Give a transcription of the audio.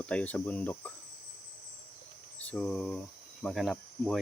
Tayo sa bundok. So maghanap buhay.